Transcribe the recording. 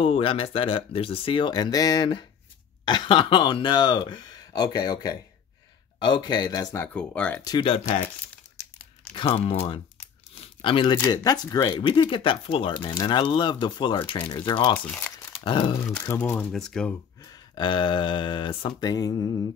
I messed that up. There's a seal, and then, oh no. Okay, okay. Okay, that's not cool. All right, two dud packs. Come on. I mean, legit, that's great. We did get that full art, man, and I love the full art trainers. They're awesome. Oh, come on, let's go. Something.